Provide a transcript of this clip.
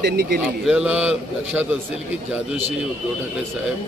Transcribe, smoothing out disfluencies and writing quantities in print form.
त्यांनी केलेली आहे. आपल्याला लक्षात असेल की ज्या दिवशी उद्धव ठाकरे साहेब